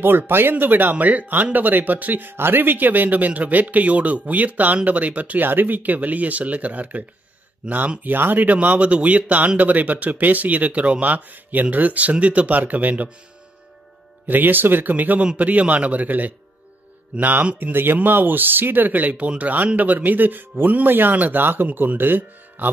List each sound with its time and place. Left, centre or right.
0.0 s speech: right
7.6 s speech: right
8.0 s speech: right
14.2 s speech: right